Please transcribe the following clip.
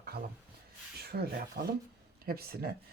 Bakalım. Şöyle yapalım. Hepsini.